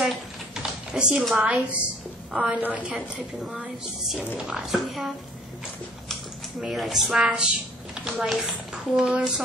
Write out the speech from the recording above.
I see lives. Oh, I know I can't type in lives to see how many lives we have. Maybe like slash life pool or something.